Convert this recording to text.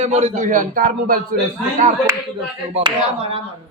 মরি দুইহান কার মোবাইল চুরি হচ্ছে, কার ফোন চুরি হচ্ছে বলো। আমার।